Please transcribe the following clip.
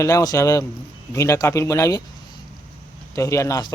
લાવ્યો છે. હવે ભીંડા કાપીને બનાવીએ તો આ નાસ્તો.